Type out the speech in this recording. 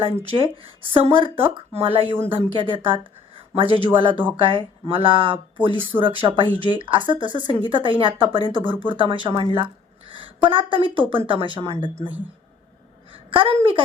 चे समर्थक मला येऊन धमक्या देतात, माझ्या जीवाला धोका आहे, मला पोलीस सुरक्षा पाहिजे, असं तसं संगीताताईने आत्तापर्यंत भरपूर तमाशा मांडला. पण आत्ता मी तो पण तमाशा मांडत नाही, कारण मी काय.